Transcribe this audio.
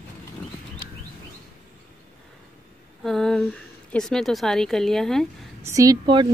इसमें तो सारी कलियां हैं। Seed pod.